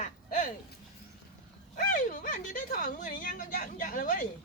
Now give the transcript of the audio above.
เออ เอ้ย หมู่บ้านอยู่ในท้อง มื้อนี้ยังก็ยังยังเลยเว้ย